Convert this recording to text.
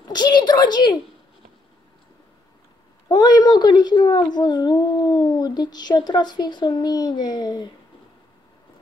Cine trage? Ai, mă, că nici nu am văzut. Deci și-a tras fix în mine.